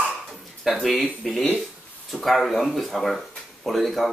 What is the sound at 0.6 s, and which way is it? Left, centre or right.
Speech, centre.